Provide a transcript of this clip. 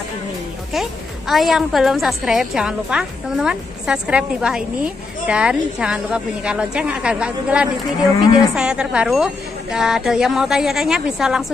Ini, oke? Yang belum subscribe jangan lupa teman-teman subscribe di bawah ini dan jangan lupa bunyikan lonceng agar nggak ketinggalan di video-video saya terbaru. Ada yang mau tanya-tanya bisa langsung.